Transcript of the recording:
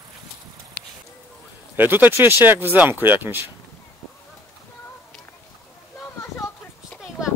Tutaj czuję się jak w zamku jakimś. No może oprócz tej ławki.